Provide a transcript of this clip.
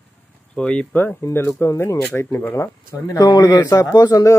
So இப்போ இந்த லுக்கை வந்து நீங்கள் ட்ரை பண்ணி பார்க்கலாம். ஸோ உங்களுக்கு சப்போஸ் வந்து